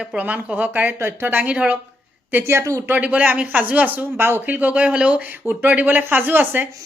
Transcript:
প্ৰমাণ সহকাৰে তথ্য দাঙি ধৰক, তেতিয়াতো উত্তৰ দিবলৈ আমি সাজু আছোঁ, বা অখিল গগৈ হ'লেও উত্তৰ দিবলৈ সাজু আছে।